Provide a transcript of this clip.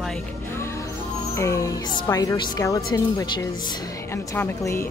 Like a spider skeleton, which is anatomically